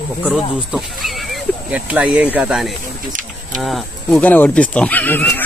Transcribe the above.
ఒక్కరోజు చూస్తాం ఎట్లా ఏం కథ అని. ఊకనే ఓడిపిస్తాం.